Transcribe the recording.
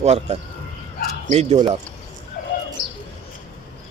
ورقة 100 دولار.